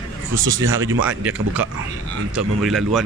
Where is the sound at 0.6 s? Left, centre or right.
Right.